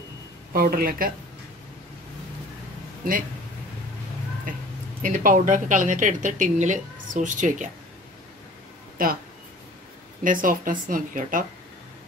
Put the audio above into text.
പൗഡറിലൊക്കെ. ഇനി ഇതിന്റെ പൗഡറൊക്കെ കളഞ്ഞിട്ട് എടുത്ത് ടിന്നിൽ സൂക്ഷിച്ച് വയ്ക്കാം കേട്ടോ. ഇതിന്റെ സോഫ്റ്റ്നെസ് നോക്കിക്കോട്ടോ.